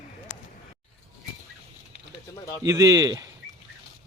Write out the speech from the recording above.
ఇది.